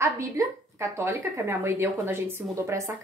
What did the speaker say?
A Bíblia católica, que a minha mãe deu quando a gente se mudou pra essa